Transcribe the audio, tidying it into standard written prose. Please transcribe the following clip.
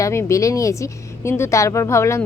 আমি বেলে নিয়েছি, কিন্তু তারপর ভাবলাম।